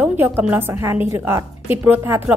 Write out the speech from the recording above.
ងយកកំឡោះសង្ហានេះឬអត់ ពីព្រោះថាធ្លាប់។